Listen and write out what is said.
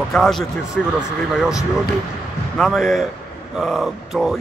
Kažete, siguran sam da ima još ljudi. Nama je to.